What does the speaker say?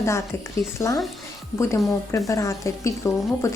Дати крісла, будемо прибирати підлогу.